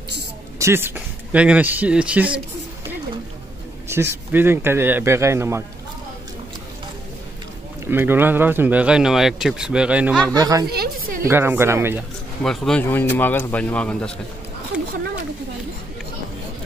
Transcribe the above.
چیپس، یک دونه چیپس. چیپس بیدین که بغیر نمک. مکدونالدز رفتیم، بغیر نمک، یک چیپس بغیر نمک بخواین، گرم گرم میده. باز خودون شما نمک است، باز نمک انداز کنید. بخور، بخور، نمک.